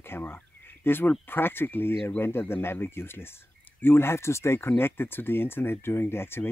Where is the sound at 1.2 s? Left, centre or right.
Left.